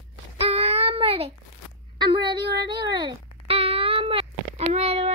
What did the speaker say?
I'm ready. I'm ready, ready, ready. I'm ready. I'm ready.